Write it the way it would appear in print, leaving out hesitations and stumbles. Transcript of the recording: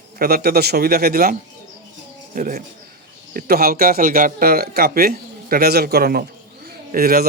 Feather টেদার সবই দেখাই দিলাম। এই দেখেন, একটু হালকা খালি গাড়টা কাঁপে, একটা রেজাল্ট করানোর, এই রেজাল্ট।